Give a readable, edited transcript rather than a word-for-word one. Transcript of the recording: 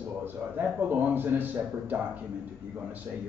Laws are. That belongs in a separate document if you're going to say you're